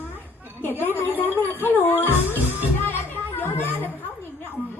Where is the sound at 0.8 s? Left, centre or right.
Left.